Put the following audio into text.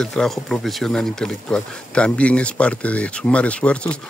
El trabajo profesional intelectual también es parte de sumar esfuerzos.